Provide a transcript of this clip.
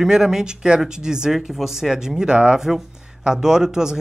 Primeiramente, quero te dizer que você é admirável, adoro tuas